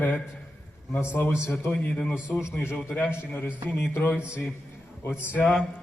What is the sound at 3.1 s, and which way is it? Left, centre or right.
A man's voice, left.